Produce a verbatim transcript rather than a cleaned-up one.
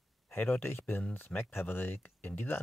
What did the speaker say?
Hey Leute, ich bin's, MacPaverick. In dieser